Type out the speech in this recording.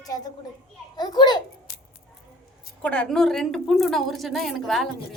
அது கொடு, அது கொடு. கூட இன்னும் ரெண்டு பூண்டு நான் உரிச்சேன்னா எனக்கு வேலை முடியும்.